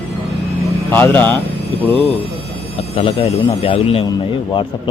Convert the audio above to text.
కాదురా, ఇప్పుడు ఆ తలకాయలు నా బ్యాగులోనే ఉన్నాయి, వాట్సాప్లో.